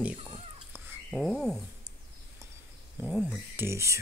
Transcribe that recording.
Oh, meu Deus.